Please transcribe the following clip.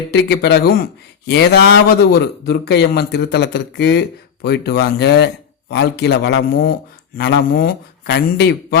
வெற்றிக்கு பிறகும் ஏதாவது ஒரு துர்க்கையம்மன் திருத்தலத்திற்கு போயிட்டு வாங்க. வாழ்க்கையில் வளமும் நலமும் கண்டிப்பாக.